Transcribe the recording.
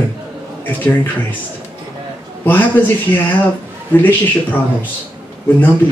If they're in Christ? What happens if you have relationship problems with non-believers?